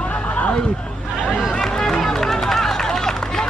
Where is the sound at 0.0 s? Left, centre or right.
Left.